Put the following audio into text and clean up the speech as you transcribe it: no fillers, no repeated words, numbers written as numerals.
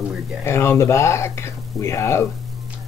Weird guy. And on the back, we have.